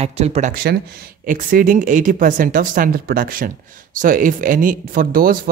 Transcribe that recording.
Actual production exceeding 80% of standard production. So if any, for those